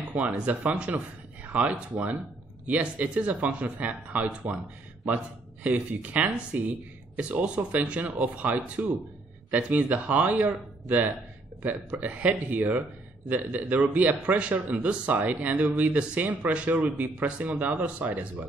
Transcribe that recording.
1 is a function of height 1. Yes, it is a function of height 1, but if you can see, it's also a function of height 2. That means the higher the head here, there will be a pressure on this side, and there will be the same pressure will be pressing on the other side as well.